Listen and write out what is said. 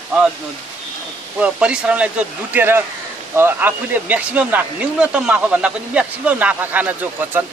परिश्रमलाई जो लुटेर आफूले म्याक्सिमम नाफा, न्यूनतम नाफाभन्दा पनि म्याक्सिमम नाफा खान जो खोज्छन्।